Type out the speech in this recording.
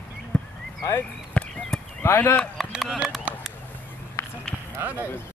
Eins. Leine.